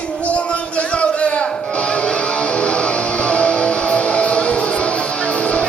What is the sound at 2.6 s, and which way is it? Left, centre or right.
Music, left.